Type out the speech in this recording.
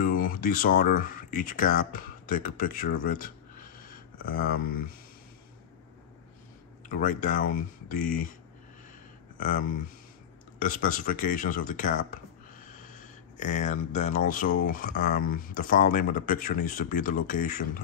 To desolder each cap, take a picture of it, write down the specifications of the cap, and then also the file name of the picture needs to be the location.